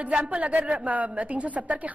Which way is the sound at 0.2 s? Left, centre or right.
Right.